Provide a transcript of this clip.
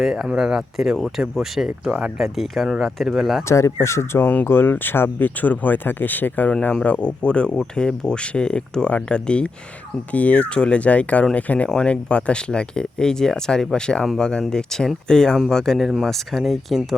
আমরা রাত্রিরে উঠে বসে একটু আড্ডা দিই, কারণ রাতের বেলা চারিপাশে জঙ্গল, সাপ বিচ্ছুর ভয় থাকে। সে কারণে আমরা উপরে উঠে বসে একটু আড্ডা দিই, দিয়ে চলে যাই, কারণ এখানে অনেক বাতাস লাগে। এই যে চারিপাশে আমবাগান দেখছেন, এই আমবাগানের মাঝখানেই কিন্তু।